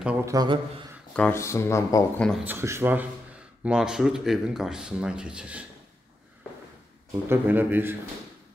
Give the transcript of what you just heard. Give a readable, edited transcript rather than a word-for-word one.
Yataq otağı, qarşısından balkona çıxış var. Marşrut evin qarşısından keçir. Burada belə bir.